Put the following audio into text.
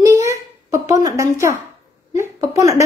នេះប្រពន្ធអត់ដឹងចោះណា ប្រពន្ធអត់ដឹង។